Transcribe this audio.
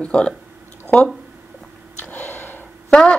می‌کنه. خب، و.